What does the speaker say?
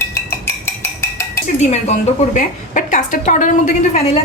ডিমের গন্ধ করবে, বাট কাস্টার্ড পাউডারের মধ্যে কিন্তু ভ্যানিলা।